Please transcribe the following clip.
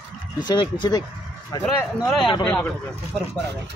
पीछे देख, पीछे देख। नोरा यहाँ पे, ऊपर ऊपर आ।